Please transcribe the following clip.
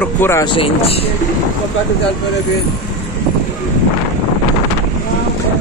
Procurar, gente.